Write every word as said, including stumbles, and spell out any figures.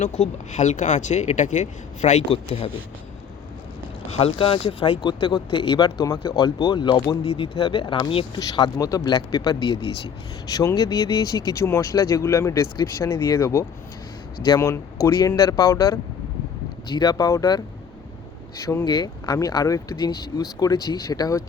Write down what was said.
খুব হালকা আঁচে এটাকে ফ্রাই করতে হবে। হালকা আঁচে ফ্রাই করতে করতে এবার তোমাকে অল্প লবণ দিয়ে দিতে হবে, আর আমি একটু স্বাদ মতো ব্ল্যাক পেপার দিয়ে দিয়েছি। সঙ্গে দিয়ে দিয়েছি কিছু মশলা যেগুলো আমি ডেসক্রিপশানে দিয়ে দেবো, যেমন কোরিয়েন্ডার পাউডার, জিরা পাউডার। সঙ্গে আমি আরও একটু জিনিস ইউজ করেছি, সেটা হচ্ছে।